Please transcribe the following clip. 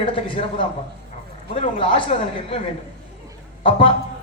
இடத்துக்கு சிறப்பு தான்ப்பா. முதல்ல உங்களை ஆசீர்வாதம் எனக்கு எப்பவும் வேண்டும் அப்பா.